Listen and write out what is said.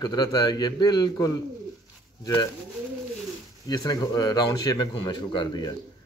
कुदरत है, ये बिल्कुल जो है इसने राउंड शेप में घूमना शुरू कर दिया है।